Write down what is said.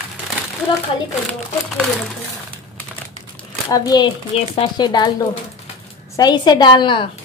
पूरा खाली कर दो, कुछ नहीं बचेगा। अब ये सैशे डाल दो, सही से डालना।